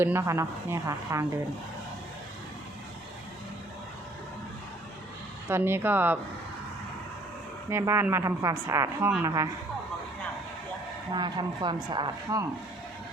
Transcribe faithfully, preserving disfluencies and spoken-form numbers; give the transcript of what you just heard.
นเนาะค่ะเนาะเนี่ยค่ะ ทางเดิน ตอนนี้ก็ แม่บ้านมาทำความสะอาดห้องนะคะ มาทำความสะอาดห้อง